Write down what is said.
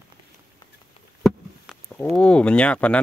โอ้ มันยากปานนั้น